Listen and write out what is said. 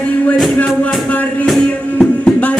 Huelva guaparría.